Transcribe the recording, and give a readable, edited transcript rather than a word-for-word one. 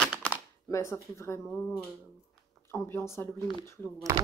Mais ça fait vraiment ambiance Halloween et tout, donc voilà.